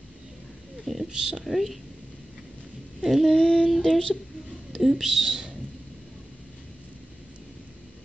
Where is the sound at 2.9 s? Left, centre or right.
Centre.